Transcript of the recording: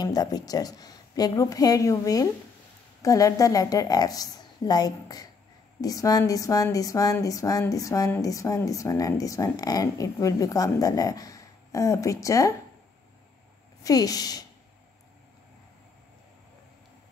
The pictures. Playgroup, here you will color the letter F's like this one, this one, this one, this one, this one, this one, this one and this one, and it will become the picture fish.